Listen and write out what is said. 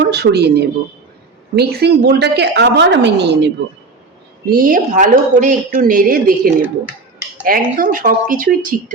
সরিয়ে নেব। মিক্সিং বোলটাকে আবার আমি নিয়ে নেব, নিয়ে ভালো করে একটু নেড়ে দেখে নেব একদম সব কিছুই ঠিকঠাক।